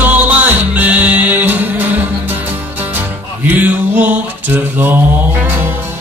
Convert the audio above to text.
Call my name, you walk the floor.